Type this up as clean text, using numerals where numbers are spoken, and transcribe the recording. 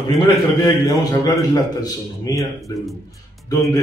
La primera estrategia que le vamos a hablar es la taxonomía de Bloom, donde